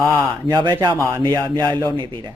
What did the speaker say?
ညာဘက်ခြမ်းမှာနေရာအများကြီးလွတ်နေသေးတယ်။